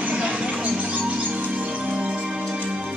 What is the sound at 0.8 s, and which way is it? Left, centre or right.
Music, right.